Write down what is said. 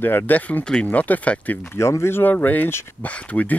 They are definitely not effective beyond visual range, but we didn't